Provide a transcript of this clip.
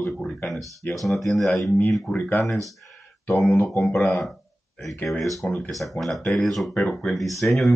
De curricanes. Llegas a una tienda, hay 1000 curricanes, todo el mundo compra el que ves con el que sacó en la tele, eso, pero el diseño de